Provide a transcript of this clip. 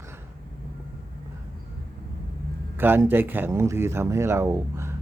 การใจแข็งบางทีทำให้เรา